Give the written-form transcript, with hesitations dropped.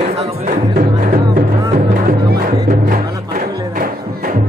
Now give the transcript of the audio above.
సగం మళ్ళీ పండుగ లేదంట.